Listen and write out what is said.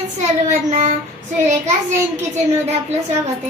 सर्वांना सुरेखा जैन किचनमध्ये आपलं स्वागत आहे.